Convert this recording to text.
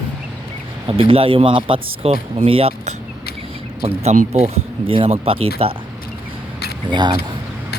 Mabigla yung mga pats ko, umiyak, magtampo, hindi na magpakita. Ayan.